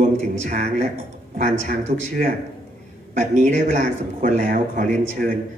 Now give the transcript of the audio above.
วมถึงช้างและควานช้างทุกเชือก บัดนี้ได้เวลาสมควรแล้วขอเรียนเชิญ